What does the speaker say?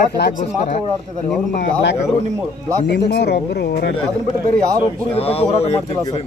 ಮಾತ್ರ ಓಡಾಡ್ತಿದ್ದಾರೆ. ನಿಮ್ಮವರೊಬ್ಬರು ಹೋರಾಟ, ಅದನ್ನ ಬಿಟ್ಟು ಬೇರೆ ಯಾರೊಬ್ಬರು ಇದ್ರ ಬಗ್ಗೆ ಹೋರಾಟ ಮಾಡ್ತಿಲ್ಲ ಸರ್.